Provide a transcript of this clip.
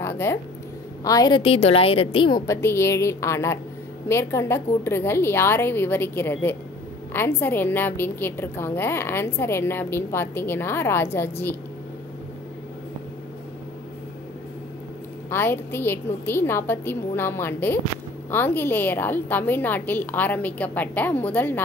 1937இல் ஆனார். மேற்கண்ட கூற்றுகள் யாரை விவரிக்கிறது? ஆன்சர் என்ன அப்படின்னு கேட்டிருக்காங்க. ஆன்சர் என்ன அப்படின்னு பார்த்தீங்கன்னா ராஜாஜி. 1843ஆம் ஆண்டு ஆங்கிலேயரால் தமிழ்நாட்டில் ஆரம்பிக்கப்பட்ட முதல்